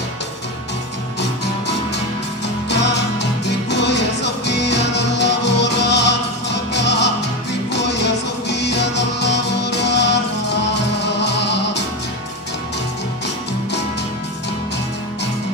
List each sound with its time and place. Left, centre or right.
2.7 s music: left